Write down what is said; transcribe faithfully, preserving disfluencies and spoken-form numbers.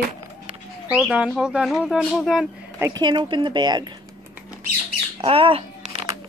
Hold on, hold on, hold on, hold on. I can't open the bag. Ah.